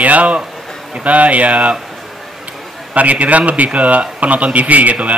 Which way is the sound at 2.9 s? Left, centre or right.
Right.